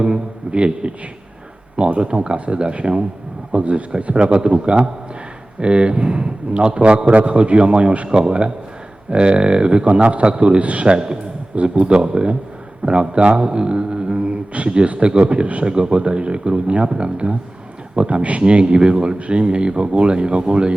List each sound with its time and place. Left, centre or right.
0.0 s a man's voice: right
10.8 s a man's voice: right
11.5 s a man's voice: right
18.4 s speech: right